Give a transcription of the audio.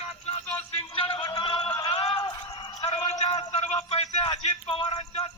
जो सिंचन घोटाळा झाला, सर्वच्या सर्व पैसे अजित पवारांच्या.